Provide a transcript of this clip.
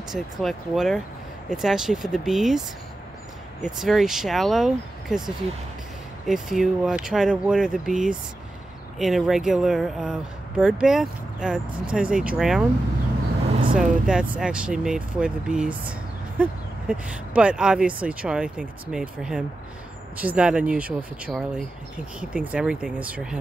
To collect water. It's actually for the bees. It's very shallow because if you try to water the bees in a regular bird bath, sometimes they drown. So that's actually made for the bees. But obviously Charlie thinks it's made for him, which is not unusual for Charlie. I think he thinks everything is for him.